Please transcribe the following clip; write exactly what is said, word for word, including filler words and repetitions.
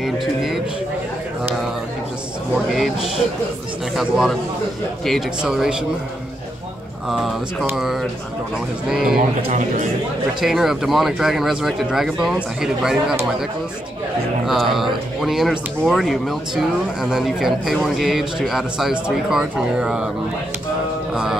Gain two gauge. Uh, he just more gauge. This deck has a lot of gauge acceleration. Uh, this card, I don't know his name. The Long Katana Dragon. Retainer of Demonic Dragon Resurrected Dragon Bones. I hated writing that on my deck list. Uh, when he enters the board, you mill two, and then you can pay one gauge to add a size three card from your um, uh,